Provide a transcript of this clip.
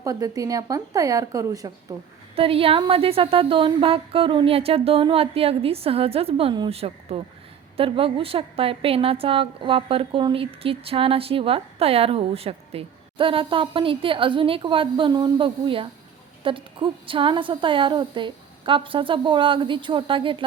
पद्धतीने आपण तयार करू शकतो. तर यामध्येच आता दोन भाग करून याच्या दोन वाती अगदी सहजच बनवू शकतो. तर बघू शकताय, पेनाचा वापर करून इतकी छान अशी वात तयार होऊ शकते. तर आता आपण इथे अजून एक वात बनवून बघूया. तर खूप छान असं तयार होते. कापसाचा बोळा अगदी छोटा घेतला.